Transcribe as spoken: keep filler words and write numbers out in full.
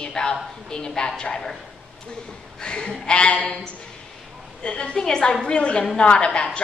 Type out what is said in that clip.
About being a bad driver. And the thing is, I really am not a bad driver.